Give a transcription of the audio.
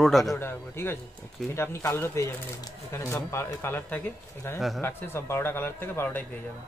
টাকা। 18 টাকা করে, ঠিক আছে। এটা আপনি কালারও পেয়ে যাবেন, দেখুন এখানে সব কালার থাকে, এখানে বাক্সে সব 12টা কালার থাকে, 12টাই পেয়ে যাবেন।